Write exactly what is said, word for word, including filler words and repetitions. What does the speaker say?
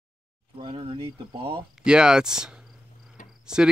Right underneath the ball? Yeah, it's sitting.